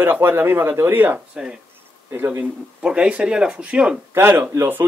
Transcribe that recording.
A jugar en la misma categoría. Sí. Es lo que... Porque ahí sería la fusión. Claro, los